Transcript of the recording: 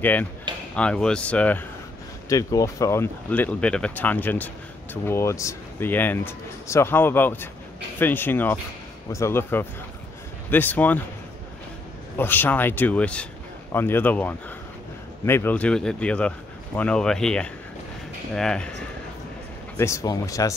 Again, I was did go off on a little bit of a tangent towards the end. So how about finishing off with a look of this one, or shall I do it on the other one? Maybe I'll do it at the other one over here. This one, which has